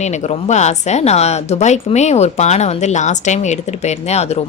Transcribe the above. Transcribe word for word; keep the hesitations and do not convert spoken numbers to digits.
எனக்கு ரொம்ப ஆசை. நான் துபாய்க்குமே ஒரு பானை வந்து லாஸ்ட் டைம் எடுத்துகிட்டு போயிருந்தேன். அது ரொம்ப.